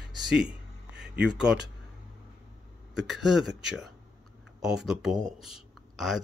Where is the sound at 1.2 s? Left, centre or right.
Centre.